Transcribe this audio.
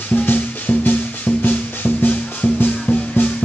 (no speech)